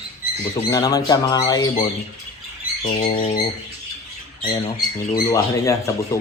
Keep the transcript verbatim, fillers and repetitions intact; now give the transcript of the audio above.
Busog na naman siya, mga kaibon. So, ayan o, niluluwa na niya sa busog.